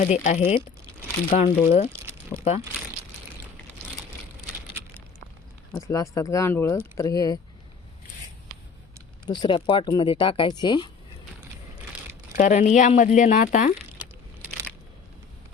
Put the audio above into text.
मध्ये आहेत गांडूळ, हो का, असलं असतात गांडूळ. तर हे दुसऱ्या पॉटमध्ये टाकायचे, कारण यामधले ना आता.